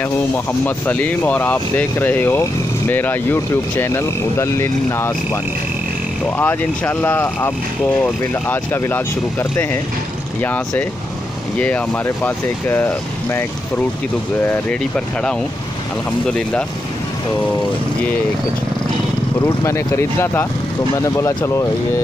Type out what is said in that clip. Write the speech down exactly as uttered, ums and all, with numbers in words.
मैं हूं मोहम्मद सलीम और आप देख रहे हो मेरा यूट्यूब चैनल हुदल लिन्नास वन। तो आज इंशाल्लाह आपको आज का व्लॉग शुरू करते हैं यहाँ से। ये हमारे पास एक, मैं एक फ्रूट की रेडी पर खड़ा हूँ अल्हम्दुलिल्लाह। तो ये कुछ फ्रूट मैंने ख़रीदना था तो मैंने बोला चलो ये।